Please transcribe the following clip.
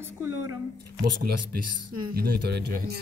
Musculorum. Muscular space. You know it already, right?